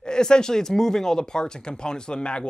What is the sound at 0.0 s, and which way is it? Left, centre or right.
Speech, left.